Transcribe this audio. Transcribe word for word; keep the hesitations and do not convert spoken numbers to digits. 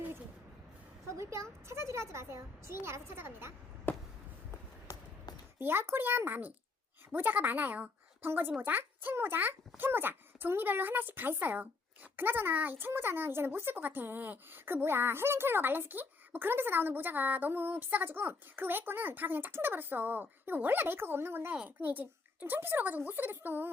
저 물병 찾아주려 하지 마세요. 주인이 알아서 찾아갑니다. We are Korean mommy. 모자가 많아요. 벙거지 모자, 책 모자, 캡 모자, 종류별로 하나씩 다 있어요. 그나저나 이 책 모자는 이제는 못 쓸 것 같아. 그 뭐야, 헬렌 켈러 말렌스키? 뭐 그런 데서 나오는 모자가 너무 비싸가지고 그 외의 거는 다 그냥 짝퉁 돼버렸어. 이거 원래 메이커가 없는 건데 그냥 이제 좀 창피스러워가지고 못 쓰게 됐어.